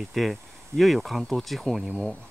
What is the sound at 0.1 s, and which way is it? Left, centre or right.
Speech, centre.